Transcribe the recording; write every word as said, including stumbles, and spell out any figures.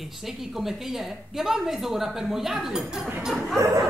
E secchi come che è, che va mezz'ora per mogliarli.